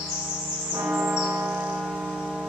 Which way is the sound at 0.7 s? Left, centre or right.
Right.